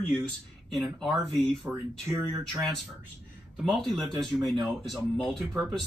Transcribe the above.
Use in an RV for interior transfers. The Multilift, as you may know, is a multi-purpose